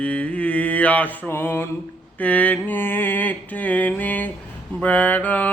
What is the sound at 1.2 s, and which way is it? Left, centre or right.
Mantra, left.